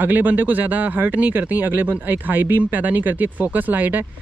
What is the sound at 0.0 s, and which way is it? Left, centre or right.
Speech, right.